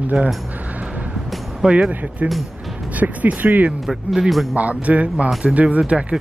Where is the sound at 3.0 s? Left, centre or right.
Right.